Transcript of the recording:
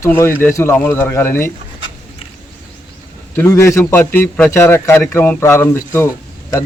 రాష్ట్రంలో ఈ దేశంలో అమలు జరగాలని తెలుగుదేశం పార్టీ ప్రచార కార్యక్రమం ప్రారంభిస్తూ.